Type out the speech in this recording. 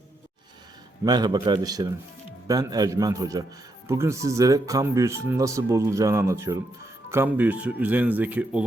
Merhaba kardeşlerim, ben Ercüment Hoca. Bugün sizlere kan büyüsünün nasıl bozulacağını anlatıyorum. Kan büyüsü üzerinizdeki